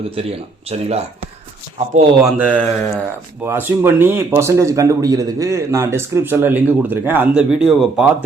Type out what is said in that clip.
தெரியணும், சரிங்களா? அப்போது அந்த அசியூம் பண்ணி பர்சன்டேஜ் கண்டுபிடிக்கிறதுக்கு நான் டிஸ்கிரிப்ஷனில் லிங்க் கொடுத்துருக்கேன். அந்த வீடியோவை பார்த்து.